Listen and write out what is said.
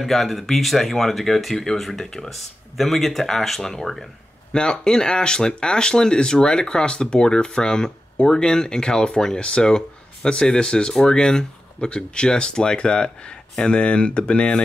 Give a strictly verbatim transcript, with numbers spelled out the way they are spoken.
Gone to the beach that he wanted to go to. It was ridiculous. Then we get to Ashland, Oregon. Now in Ashland, Ashland is right across the border from Oregon and California. So let's say this is Oregon, looks just like that. And then the banana